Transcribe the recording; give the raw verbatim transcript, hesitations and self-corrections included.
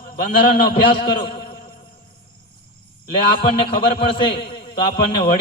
બંધારણનો અભ્યાસ કરો, એટલે આપણને ખબર પડશે તો આપણને.